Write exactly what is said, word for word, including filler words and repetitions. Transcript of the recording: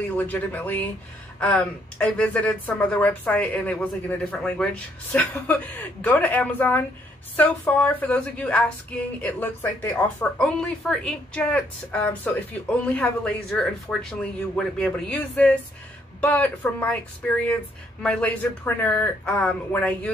Legitimately. Um, I visited some other website and it was like in a different language. So go to Amazon. So far, for those of you asking, it looks like they offer only for inkjet. Um, so if you only have a laser, unfortunately, you wouldn't be able to use this. But from my experience, my laser printer, um, when I use